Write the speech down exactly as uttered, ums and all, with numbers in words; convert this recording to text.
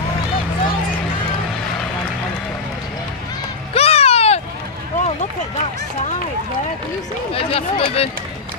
Good! Oh, look at that side there. Can you see him? He's got to move in.